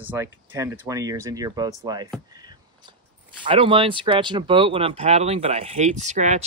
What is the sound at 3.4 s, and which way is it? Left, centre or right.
Speech, centre.